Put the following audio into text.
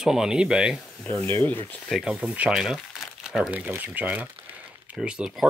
This one on eBay. They're new. They come from China. Everything comes from China. Here's the part.